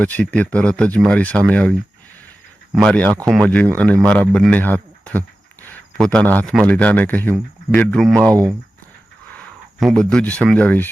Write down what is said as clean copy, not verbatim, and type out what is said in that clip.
પછી તે તરત જ મારી સામે આવી, મારી આંખોમાં જોયું અને મારા બંને હાથ પોતાના હાથમાં લીધા અને કહ્યું, "બેડરૂમમાં આવો, હું બધું જ સમજાવીશ."